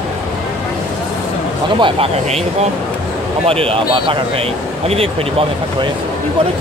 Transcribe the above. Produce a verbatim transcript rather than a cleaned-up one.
I can buy a pack I can eat as well. I might do that, I'll buy a pack I can eat. I'll give you a quid, you buy me a pack of eat. You've got a